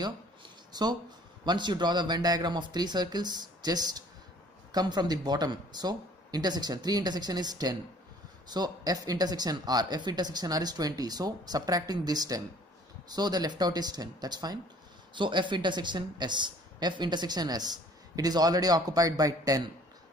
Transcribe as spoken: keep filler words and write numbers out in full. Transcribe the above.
Here. So once you draw the Venn diagram of three circles, just come from the bottom. So intersection, three intersection is ten. So F intersection R, F intersection R is twenty. So subtracting this ten. So the left out is ten. That's fine. So F intersection S, F intersection S, it is already occupied by ten.